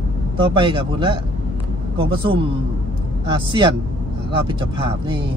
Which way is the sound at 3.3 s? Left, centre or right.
Centre.